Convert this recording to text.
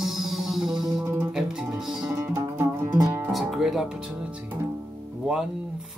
Emptiness. It's a great opportunity. One.